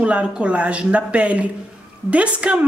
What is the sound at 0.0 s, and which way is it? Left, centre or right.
A woman's voice, right.